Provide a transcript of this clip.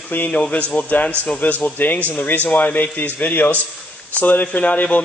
Clean, no visible dents, no visible dings. And the reason why I make these videos, so that if you're not able to